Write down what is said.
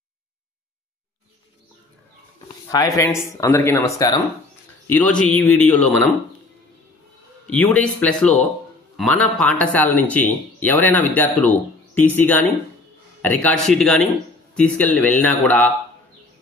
Hi friends, అందరికీ నమస్కారం. ఈరోజు ఈ వీడియోలో మనం యూడైస్ ప్లస్లో మన పాఠశాల నుంచి ఎవరైనా విద్యార్థులు టీసీ కానీ రికార్డ్ షీట్ కానీ తీసుకెళ్ళి వెళ్ళినా కూడా